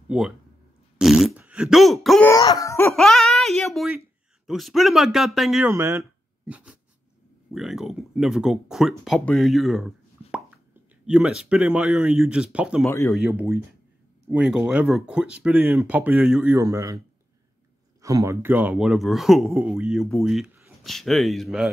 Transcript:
What? Dude, come on! Yeah, boy. Don't spit in my goddamn ear, man. We ain't gonna never go quit popping in your ear. You might spit in my ear and you just popped in my ear, yeah, boy. We ain't gonna ever quit spitting and popping in your ear, man. Oh my god, whatever. Oh, yeah, boy. Jeez, man.